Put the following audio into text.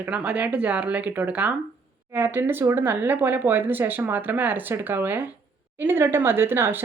അതിനായിട്ട് ജാറിലേക്ക് ഇട്ട് കൊടുക്കാം. ക്യാരറ്റിന്റെ ചൂട് നല്ല പോലെ പോയതിന് ശേഷം മാത്രമേ അരച്ചെടുക്കാവൂ. ഇനി ഇതിലോട്ട് മധുരത്തിന് ആവശ്യം.